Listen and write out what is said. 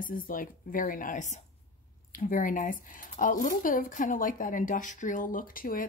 This is like very nice. Very nice. A little bit of kind of like that industrial look to it.